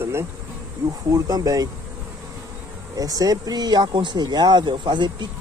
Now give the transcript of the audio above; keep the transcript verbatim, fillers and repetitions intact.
Né? E o furo também. É sempre aconselhável fazer pequeno.